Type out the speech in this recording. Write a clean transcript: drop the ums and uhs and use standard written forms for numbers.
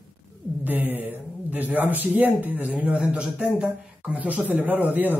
Desde o ano siguiente, desde 1970, comezouse a celebrar o Día do